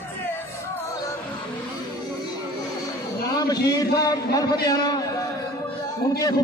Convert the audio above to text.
राणा बशीर साहब मलफतियाना उनके।